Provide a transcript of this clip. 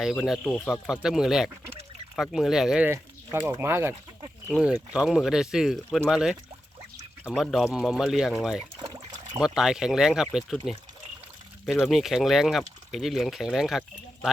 เพิ่นน่ะตู้ฟักฟักแต่มือแรก ฟักมือแรกเลยฟักออกมากัน มือสองมือก็ได้ซื้อเพิ่นมาเลย เอามาดอมเอามาเลี้ยงไว้ บ่ตายแข็งแรงครับเป็ดชุดนี้ เป็ดแบบนี้แข็งแรงครับเป็ดยี่เหลืองแข็งแรงครับ